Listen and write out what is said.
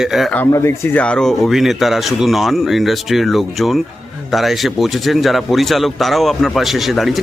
আমরা দেখছি যে আরও অভিনেতারা শুধু নন, ইন্ডাস্ট্রির লোকজন তারা এসে পৌঁছেছেন, যারা পরিচালক তারাও আপনার পাশে এসে দাঁড়িয়েছে।